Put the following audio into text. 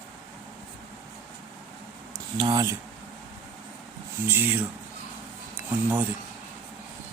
409.